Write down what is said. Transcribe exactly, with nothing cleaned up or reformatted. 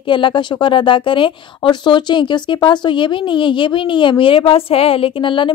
कि अल्लाह का शुक्र अदा करें और सोचें कि उसके पास तो ये भी नहीं है, ये भी नहीं है, मेरे पास है, लेकिन अल्लाह ने।